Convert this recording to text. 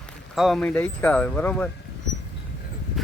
ખાવા માંડ્યા હિંચકા આવે, બરોબર.